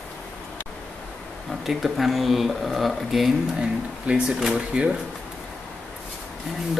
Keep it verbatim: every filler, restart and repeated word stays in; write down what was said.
Now take the panel uh, again and place it over here, and